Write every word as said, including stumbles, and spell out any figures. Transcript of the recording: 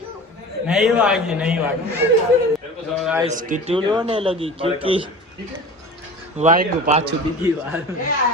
નહીં વાગી, નહીં વાગી. ગાઈસ, કીટુ ને લગી કીકી વાગ્યું પાછું બીજી વાર.